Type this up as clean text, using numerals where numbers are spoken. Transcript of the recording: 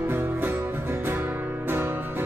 (no speech)